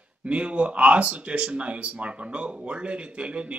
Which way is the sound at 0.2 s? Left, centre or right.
Right.